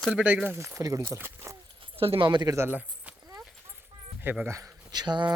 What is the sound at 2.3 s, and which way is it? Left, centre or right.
Speech, right.